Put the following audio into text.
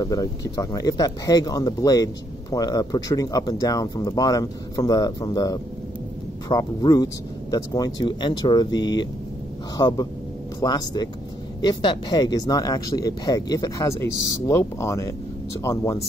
That I keep talking about, if that peg on the blade protruding up and down from the bottom, from the prop root that's going to enter the hub plastic, if that peg is not actually a peg, if it has a slope on it on one